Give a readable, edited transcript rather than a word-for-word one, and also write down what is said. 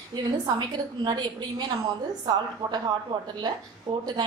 இது வந்து சமைக்கிறதுக்கு முன்னாடி எப்படியுமே நம்ம வந்து சால்ட் போட்ட ஹாட் வாட்டரில் போட்டு தான்.